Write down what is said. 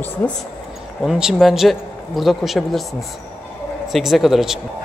Onun için bence burada koşabilirsiniz. 8'e kadar açık.